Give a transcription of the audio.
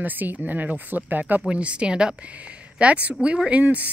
The seat, and then it'll flip back up when you stand up. We were in